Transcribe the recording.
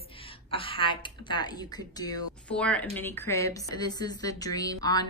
A hack that you could do for mini cribs. This is the DreamOn